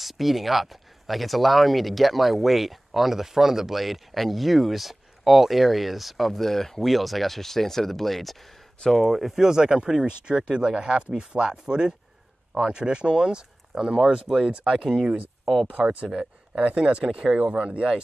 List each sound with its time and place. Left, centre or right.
0.0 s speech: centre
9.4 s speech: centre
17.4 s speech: right